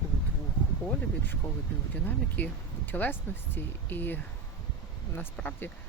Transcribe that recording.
У двох Оль від школи біодинаміки тілесності, і насправді.